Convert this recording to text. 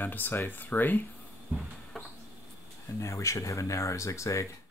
Down to say 3, and now we should have a narrow zigzag.